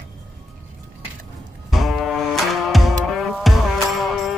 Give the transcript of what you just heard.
(no speech)